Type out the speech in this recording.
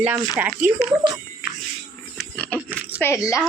എല്ലാം പാക്ക്. ഇപ്പം എല്ലാം.